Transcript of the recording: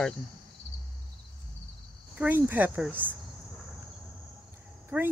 Green peppers. Green.